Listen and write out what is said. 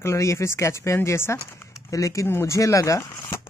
Colour या फिर sketch pen जैसा, लेकिन मुझे लगा।